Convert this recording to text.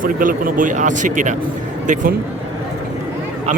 ইকবালের কোনো বই আছে কিনা। দেখুন। আমি।